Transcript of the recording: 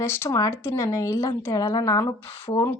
Rest ಮಾಡ್ತೀನಿ ನಾನು, ಇಲ್ಲ ಅಂತ ಹೇಳಲ್ಲ. ನಾನು ಫೋನ್.